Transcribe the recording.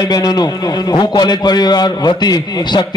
બહેનોનું હું કોલેજ પરિવાર વતી શક્તિ.